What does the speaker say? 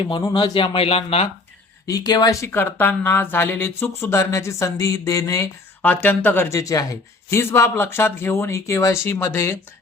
म्हणूनच या महिलांना eKYC करताना झालेली चूक सुधारण्याची संधी देणे अत्यंत गरजेचे आहे. हीच बाब लक्षात घेऊन eKYC मध्ये.